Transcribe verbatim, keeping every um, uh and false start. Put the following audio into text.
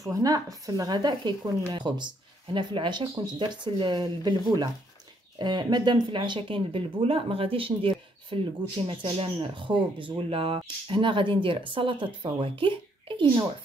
وهنا في الغداء كيكون خبز، هنا في العشاء كنت درت البلبوله. آه، مادام في العشاء كاين البلبوله ما غاديش ندير في ال goûter مثلا خبز ولا. هنا غادي ندير سلطة فواكه، اي نوع.